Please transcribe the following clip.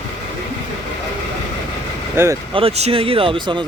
Evet. Araç içine gir abi sana.